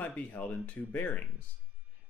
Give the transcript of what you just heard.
Might be held in two bearings.